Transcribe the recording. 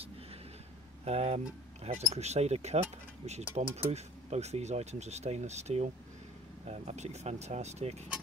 I have the Crusader cup, which is bombproof. Both these items are stainless steel. Absolutely fantastic.